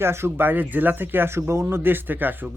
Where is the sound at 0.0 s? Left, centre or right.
Right.